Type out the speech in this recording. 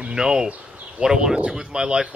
Know what I want to do with my life.